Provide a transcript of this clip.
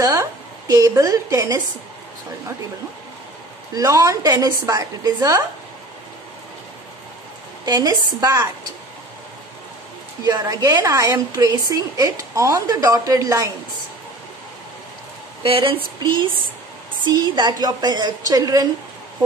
A table tennis, sorry, not table, no, lawn tennis bat. It is a tennis bat. Here again I am tracing it on the dotted lines. Parents, please see that your children